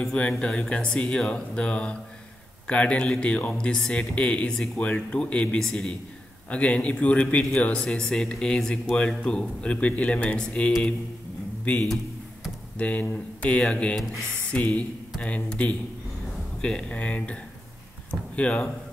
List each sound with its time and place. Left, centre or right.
0.0 s speech: centre